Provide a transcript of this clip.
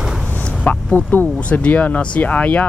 Pak Putu sedia nasi ayam.